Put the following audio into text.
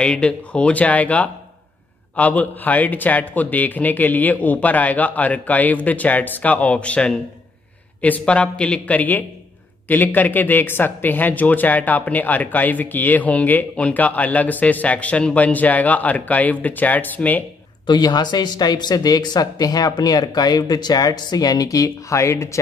Hide हो जाएगा। अब हाइड चैट को देखने के लिए ऊपर आएगा आर्काइव्ड चैट्स का ऑप्शन, इस पर आप क्लिक करिए। क्लिक करके देख सकते हैं जो चैट आपने आर्काइव किए होंगे उनका अलग से सेक्शन बन जाएगा आर्काइव्ड चैट्स में। तो यहाँ से इस टाइप से देख सकते हैं अपनी आर्काइव्ड चैट्स यानी कि हाइड।